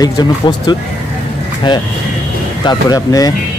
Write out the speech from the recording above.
জন্য প্রস্তুত। হ্যাঁ, তারপরে আপনি